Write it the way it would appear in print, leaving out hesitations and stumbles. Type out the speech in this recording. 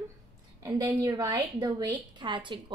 And then you write the weight category.